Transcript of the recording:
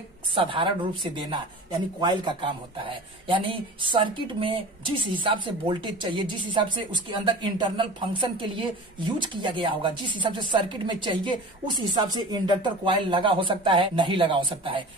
साधारण रूप से देना यानी कॉइल का काम होता है। यानी सर्किट में जिस हिसाब से वोल्टेज चाहिए, जिस हिसाब से उसके अंदर इंटरनल फंक्शन के लिए यूज किया गया होगा, जिस हिसाब से सर्किट में चाहिए उस हिसाब से इंडक्टर कॉइल लगा हो सकता है, नहीं लगा हो सकता है।